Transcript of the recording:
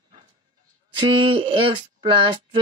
3x plus.